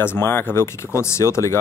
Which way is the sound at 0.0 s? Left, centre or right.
Left.